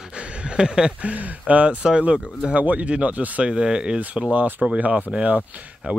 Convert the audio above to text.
So look, what you did not just see there is for the last probably half an hour, we